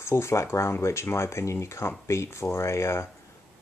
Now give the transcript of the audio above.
Full flat ground, which in my opinion you can't beat for a